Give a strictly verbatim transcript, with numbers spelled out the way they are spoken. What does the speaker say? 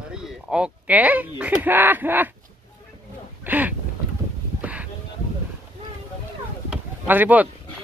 Oke. Mas Ribut.